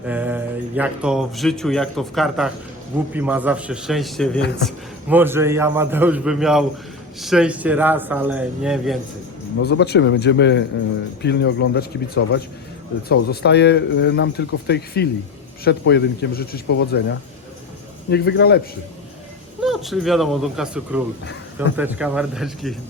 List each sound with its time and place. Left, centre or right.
0.0 s a man's voice: centre
9.6 s speech: left
19.6 s a man's voice: centre